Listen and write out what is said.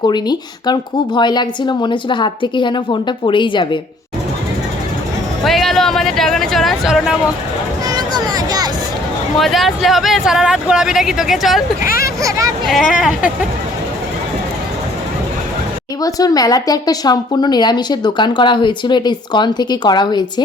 করিনি, কারণ খুব ভয় লাগছিল, মনে হচ্ছিল হাত থেকে যেন ফোনটা পড়েই যাবে। হয়ে গেল আমাদের ড্রাগনে চড়া, চলো নামো। মজা আসলে হবে, সারা রাত ঘোরাবি নাকি তোকে? চল। হ্যাঁ। এবছর মেলাতে একটা সম্পূর্ণ নিরামিষের দোকান করা হয়েছিল, এটা ইসকন থেকে করা হয়েছে।